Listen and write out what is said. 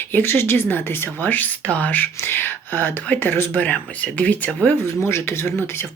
Як же ж дізнатися ваш стаж? Давайте розберемося. Дивіться, ви зможете звернутися в